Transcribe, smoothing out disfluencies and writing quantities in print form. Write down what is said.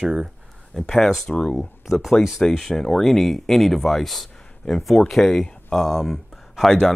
And pass through the PlayStation or any device in 4K, high